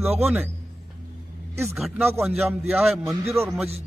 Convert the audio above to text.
लोगों ने इस घटना को अंजाम दिया है, मंदिर और मस्जिद।